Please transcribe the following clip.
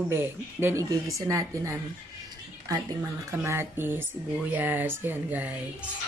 Tubig. Then, igigisa natin ang ating mga kamatis, sibuyas. Ayan, guys.